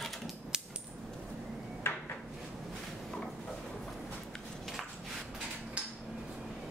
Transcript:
(no speech)